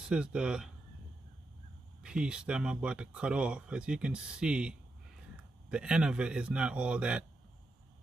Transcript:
This is the piece that I'm about to cut off. As you can see, the end of it is not all that.